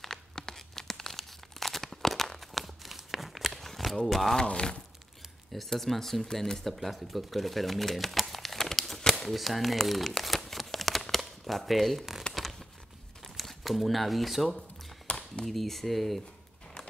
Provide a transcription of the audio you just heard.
Oh, wow. Esta es más simple en este plástico, pero miren. Usan el papel como un aviso y dice.